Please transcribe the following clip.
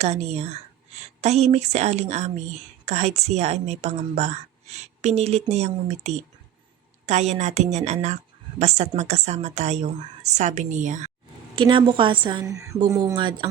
Kaniya. Tahimik si Aling Ami kahit siya ay may pangamba. Pinilit niyang ngumiti. "Kaya natin yan, anak, basta't magkasama tayo," sabi niya. Kinabukasan, bumungad ang